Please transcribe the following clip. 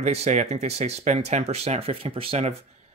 They say, I think they say spend 10% or 15% of